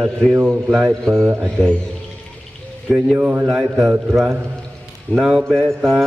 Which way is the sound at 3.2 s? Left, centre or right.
Right.